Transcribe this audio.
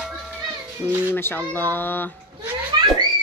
Ini Masya Allah.